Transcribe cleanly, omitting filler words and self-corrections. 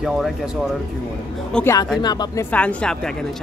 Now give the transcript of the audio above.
क्या हो रहा है, कैसा हो रहा है और क्यों हो रहा है। ओके, आखिर में आप अपने फैंस से आप क्या कहना चाहेंगे?